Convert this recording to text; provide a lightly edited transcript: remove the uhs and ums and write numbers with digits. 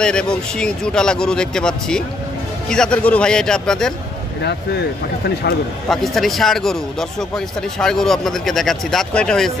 এবং শিং জুটালা গরু দেখতে পাচ্ছি। কি জাতের গরু ভাই এটা আপনাদের? এটা হচ্ছে পাকিস্তানি ষাঁড় গরু। পাকিস্তানি ষাঁড় গরু। দর্শক, পাকিস্তানি ষাঁড় গরু আপনাদেরকে দেখাচ্ছি। দাঁত কয়টা হয়েছে?